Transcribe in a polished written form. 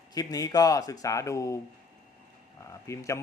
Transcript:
คลิปนี้ก็ศึกษาดู พิมพ์จัม